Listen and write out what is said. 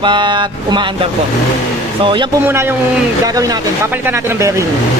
Pag umaandar po. So yan po muna yung gagawin natin. Papalitan natin ng bearing.